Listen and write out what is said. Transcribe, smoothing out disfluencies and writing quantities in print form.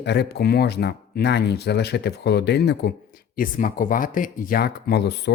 Рибку можна на ніч залишити в холодильнику і смакувати як малосольну.